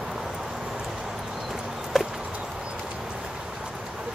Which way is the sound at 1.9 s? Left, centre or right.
Centre.